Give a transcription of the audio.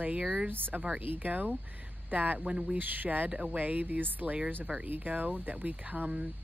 Layers of our ego, that when we shed away these layers of our ego, that we come